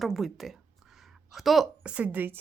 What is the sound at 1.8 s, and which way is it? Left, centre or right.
Speech, centre.